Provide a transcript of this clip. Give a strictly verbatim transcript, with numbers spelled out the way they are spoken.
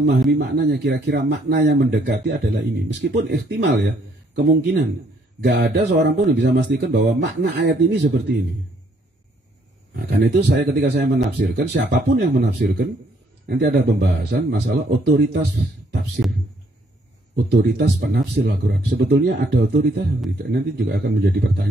Memahami maknanya, kira-kira makna yang mendekati adalah ini. Meskipun ihtimal ya, kemungkinan. Gak ada seorang pun yang bisa memastikan bahwa makna ayat ini seperti ini. Nah, karena itu saya ketika saya menafsirkan, siapapun yang menafsirkan, nanti ada pembahasan masalah otoritas tafsir. Otoritas penafsir Al-Quran. Sebetulnya ada otoritas, nanti juga akan menjadi pertanyaan.